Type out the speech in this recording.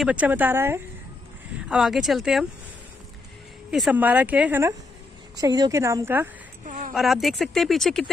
ये बच्चा बता रहा है। अब आगे चलते हैं हम। ये सम्मारा के है ना, शहीदों के नाम का। और आप देख सकते हैं पीछे कितने।